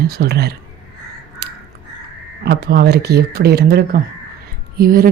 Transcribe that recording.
சொல்கிறாரு. அப்போ அவருக்கு எப்படி இருந்திருக்கும்? இவர்.